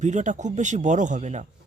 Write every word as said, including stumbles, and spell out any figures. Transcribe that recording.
ভিডিওটা খুব বেশি বড় হবে না।